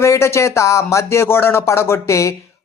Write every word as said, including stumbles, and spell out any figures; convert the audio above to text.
వేయుట చేత మధ్య గోడను పడగొట్టి.